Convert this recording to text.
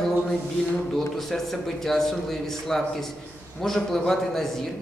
Головний біль, нудоту, серцебиття, сонливість, слабкість, може впливати на зір.